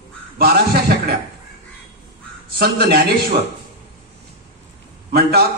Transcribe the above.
12व्या शेंकड्यात संत ज्ञानेश्वर म्हणटात.